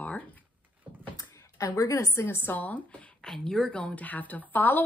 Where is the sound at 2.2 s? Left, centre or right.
Left.